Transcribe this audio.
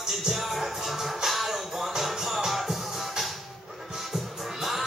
Dark, I don't want no part. My